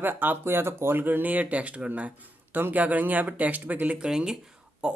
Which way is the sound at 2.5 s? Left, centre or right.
Right.